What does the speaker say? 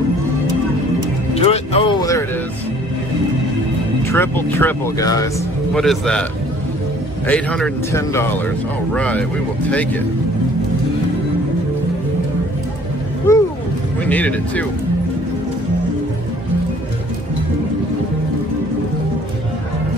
Do it. Oh, there it is. Triple, triple, guys. What is that? $810. All right, we will take it. Woo! We needed it too.